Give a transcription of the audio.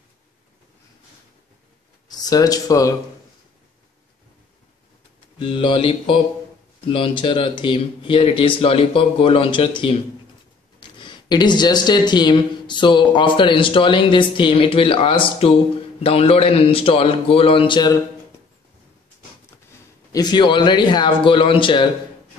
Search for Lollipop Launcher theme. Here it is, Lollipop Go Launcher theme. It is just a theme, so after installing this theme, it will ask to download and install Go Launcher. If you already have Go Launcher,